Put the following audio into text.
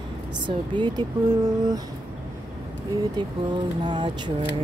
So beautiful, beautiful nature.